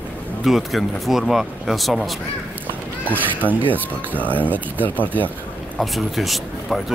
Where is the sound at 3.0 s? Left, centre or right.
Left.